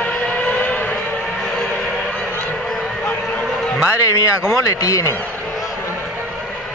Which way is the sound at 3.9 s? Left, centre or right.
Left.